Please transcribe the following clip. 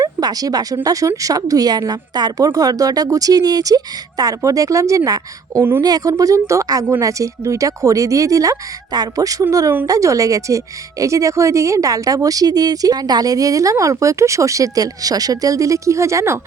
বাসি বাসন টাসন সব ধুয়ে আনলাম। তারপর ঘর দোয়াটা গুছিয়ে নিয়েছি। তারপর দেখলাম যে না, উনুনে এখন পর্যন্ত আগুন আছে, দুইটা খড়ি দিয়ে দিলাম। তারপর সুন্দর উনুনটা জ্বলে গেছে। এই যে দেখো এদিকে ডালটা বসিয়ে দিয়েছি, আর ডালে দিয়ে দিলাম অল্প একটু সর্ষের তেল। সর্ষের তেল দিলে কি হয় জানো?